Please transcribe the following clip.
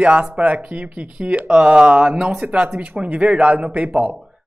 Aspas aqui, o que não se trata de Bitcoin de verdade no PayPal.